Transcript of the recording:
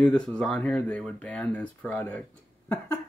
Knew this was on here, they would ban this product.